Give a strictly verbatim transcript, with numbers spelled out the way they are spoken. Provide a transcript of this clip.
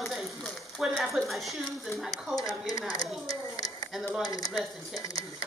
Thank you. Where did I put my shoes and my coat? I'm getting out of here. And the Lord has blessed and kept me here.